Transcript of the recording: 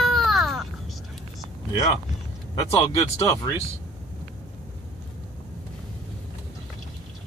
Yeah, that's all good stuff, Reese.